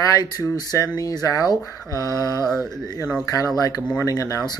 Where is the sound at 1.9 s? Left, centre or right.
Right.